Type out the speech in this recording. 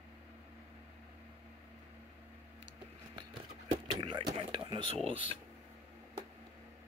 I do like my dinosaurs.